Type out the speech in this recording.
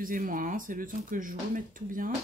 Excusez-moi, hein, c'est le temps que je remette tout bien.